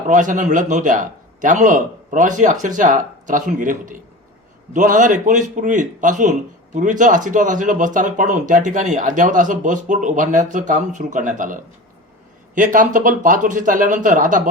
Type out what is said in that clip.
प्रवाशांना मिळत नव्हत्या. त्यामुळं प्रवासी अक्षरशः त्रासून गेले होते. 2019 पूर्वीपासून पूर्वीचं अस्तित्वात असलेलं बसस्थानक पाडून त्या ठिकाणी अद्ययावत असं बस पोर्ट उभारण्याचं काम सुरू करण्यात आलं. हे काम तब्बल 5 वर्षे चालल्यानंतर आता.